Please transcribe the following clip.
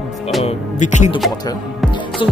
We clean the water. So.